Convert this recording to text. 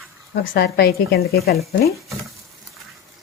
ఒకసారి పైకి కిందకి కలుపుకుని.